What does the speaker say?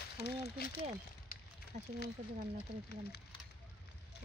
আমি একদিনকে খাসির মাংস দিয়ে রান্না করেছিলাম।